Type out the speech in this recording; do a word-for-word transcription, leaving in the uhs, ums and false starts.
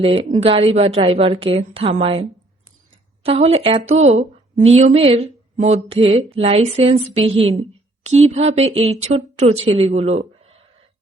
গাড়ি বা ড্রাইভারকে থামায়। তাহলে এত নিয়মের মধ্যে লাইসেন্সবিহীন কিভাবে এই ছোট্ট ছেলেগুলো?